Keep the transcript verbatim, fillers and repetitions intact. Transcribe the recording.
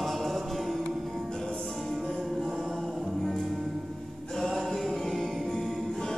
Hvala ti da si med nami, dragi.